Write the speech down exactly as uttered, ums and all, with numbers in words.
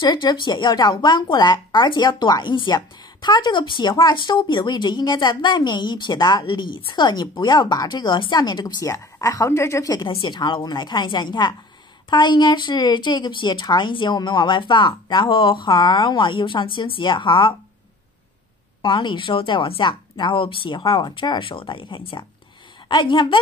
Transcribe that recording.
折折撇要这样弯过来，而且要短一些。它这个撇画收笔的位置应该在外面一撇的里侧，你不要把这个下面这个撇，哎，横折折撇给它写长了。我们来看一下，你看它应该是这个撇长一些，我们往外放，然后横往右上倾斜，好，往里收，再往下，然后撇画往这儿收，大家看一下，哎，你看外。